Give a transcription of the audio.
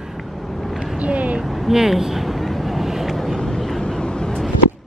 Yay. Yay.